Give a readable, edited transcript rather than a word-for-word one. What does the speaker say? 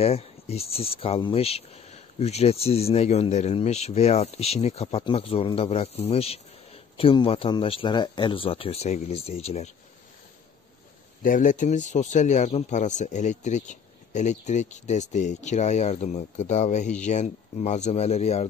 İşsiz kalmış, ücretsiz izne gönderilmiş veya işini kapatmak zorunda bırakılmış tüm vatandaşlara el uzatıyor sevgili izleyiciler. Devletimiz sosyal yardım parası, elektrik desteği, kira yardımı, gıda ve hijyen malzemeleri yardımı.